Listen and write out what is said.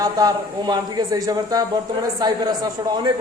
কাতার, Oman, ঠিক আছে, এইসবের তা বর্তমানে সাইপ্রাস রাষ্ট্রটা অনেক।